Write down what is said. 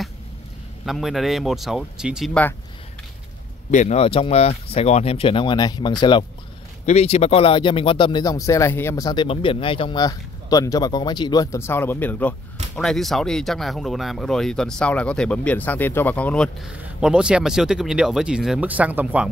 50ND 16993. Biển nó ở trong Sài Gòn, em chuyển ra ngoài này bằng xe lồng. Quý vị chị bà con là anh em mình quan tâm đến dòng xe này thì em sang tên bấm biển ngay trong tuần cho bà con các anh chị luôn. Tuần sau là bấm biển được rồi. Hôm nay thứ sáu thì chắc là không được làm rồi, thì tuần sau là có thể bấm biển sang tên cho bà con luôn. Một mẫu xe mà siêu tiết kiệm nhiên liệu với chỉ mức xăng tầm khoảng.